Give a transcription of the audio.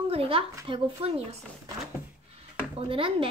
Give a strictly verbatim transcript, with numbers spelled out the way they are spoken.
Hungry가 배고픈이었으니까. 오늘은.